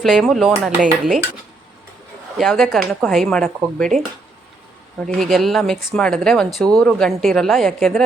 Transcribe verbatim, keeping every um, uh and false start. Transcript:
Flame ಲೋನಲ್ಲೇ ಇರಲಿ, ಯಾವುದೇ ಕಾರಣಕ್ಕೂ ಹೈ ಮಾಡೋಕ್ಕೆ ಹೋಗಬೇಡಿ. ನೋಡಿ, ಹೀಗೆಲ್ಲ ಮಿಕ್ಸ್ ಮಾಡಿದ್ರೆ ಒಂಚೂರು ಗಂಟಿರಲ್ಲ, ಯಾಕೆಂದರೆ.